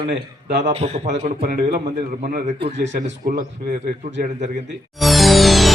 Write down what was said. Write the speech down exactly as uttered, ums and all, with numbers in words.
దాదాపు ఒక పదకొండు పన్నెండు వేల మందిని మొన్న రిక్రూట్ చేశాను, స్కూల్లో రిక్రూట్ చేయడం జరిగింది.